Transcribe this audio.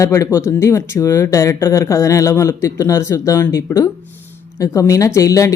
పడిపోతుంది. మరి డైరెక్టర్ గారు కథను ఎలా మలుపు తిప్పుతున్నారు చూద్దామండి. ఇప్పుడు ఇక మీనా జైల్లో.